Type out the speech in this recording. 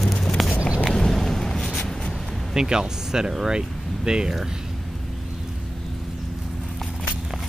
I think I'll set it right there.